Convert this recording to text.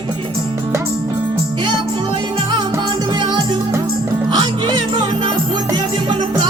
એ કોઈના માંડવે આજ ભાગી નો નાખું તેથી મન.